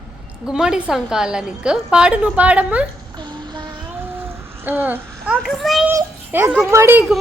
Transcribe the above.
గుమ్మడి song కావాలా నీకు? పాడు, నువ్వు పాడమ్మా. ఏ గుమ్మడి.